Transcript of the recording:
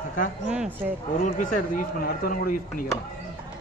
அக்கா. ம், சரி. ஒரு ஒரு பீஸாக எடுத்து யூஸ் பண்ண, அடுத்தவனும் கூட யூஸ் பண்ணிக்கிறேன்.